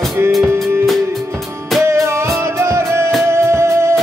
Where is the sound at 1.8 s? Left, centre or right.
Right.